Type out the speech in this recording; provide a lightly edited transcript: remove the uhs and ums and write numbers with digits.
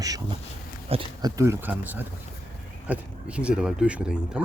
Maşallah. Hadi, hadi doyurun karnınızı, hadi bakayım. Hadi ikinize de var, dövüşmeden yiyin, tamam.